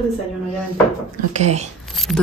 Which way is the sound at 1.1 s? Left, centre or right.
Right.